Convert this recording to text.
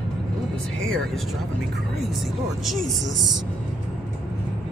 Ooh, this hair is driving me crazy. Lord Jesus.